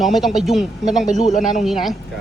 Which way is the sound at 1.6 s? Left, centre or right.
Centre.